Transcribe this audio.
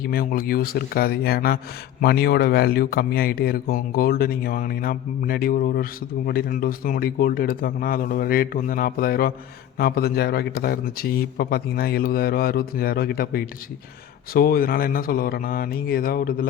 உங்களுக்கு யூஸ் இருக்காது. ஏன்னா மணியோட வேல்யூ கம்மியாகிட்டே இருக்கும். கோல்டு நீங்கள் வாங்கினீங்கன்னா முன்னாடி ஒரு ஒரு வருஷத்துக்கு முன்னாடி, 2 வருஷத்துக்கு முன்னாடி கோல்டு எடுத்தாங்கன்னா அதோட ரேட் வந்து 40,000 ரூபா, 45,000 ரூபா கிட்ட தான் இருந்துச்சு. இப்போ பார்த்தீங்கன்னா 70,000 ரூபா, 65,000 ரூபா கிட்ட போயிடுச்சு. ஸோ இதனால் என்ன சொல்ல வரேன்னா, நீங்கள் ஏதாவது ஒரு இதில்.